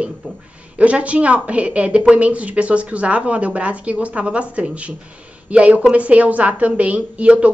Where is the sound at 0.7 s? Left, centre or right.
Right.